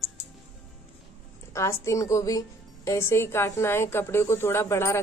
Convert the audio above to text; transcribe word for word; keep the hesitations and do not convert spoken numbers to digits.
आस्तीन को भी ऐसे ही काटना है, कपड़े को थोड़ा बड़ा रख।